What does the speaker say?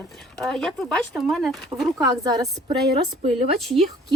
Як ви бачите, у мене в руках зараз спрей-розпилювач, їх